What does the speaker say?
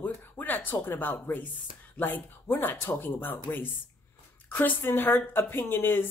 We're not talking about race. Like, we're not talking about race. Kristen, her opinion is